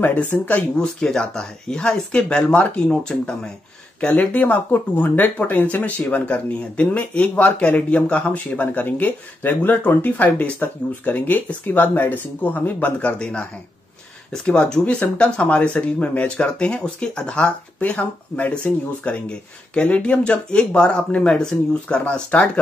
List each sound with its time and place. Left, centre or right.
0.0 s speech: left
0.7 s speech: centre
4.1 s speech: left
13.2 s speech: left
17.7 s speech: left